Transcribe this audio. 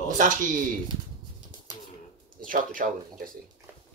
Musashi! It's 12 to 12 only, just saying.